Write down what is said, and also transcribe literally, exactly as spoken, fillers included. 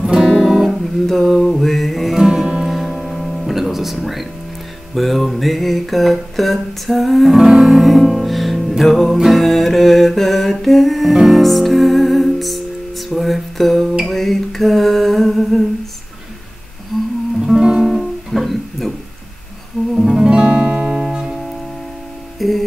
On the way. One of those isn't right. We'll make up the time, no matter the distance. It's worth the wait, 'cause oh, mm, nope. Oh,